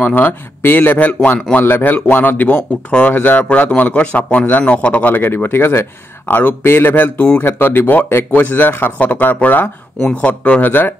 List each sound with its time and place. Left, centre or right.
0.0 s speech: left